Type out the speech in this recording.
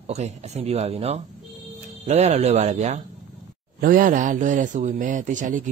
Okay အဆင်ပြေပါပြီနော်။လောက်ရတော့လွယ်ပါတယ်ဗျာ။လောက်ရတာလွယ်တယ်ဆိုပေမဲ့သေချာလေး။